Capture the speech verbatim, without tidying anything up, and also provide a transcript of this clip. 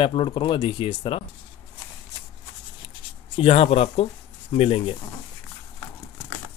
Upload करूँगा। देखिए इस तरह यहाँ पर आपको मिलेंगे।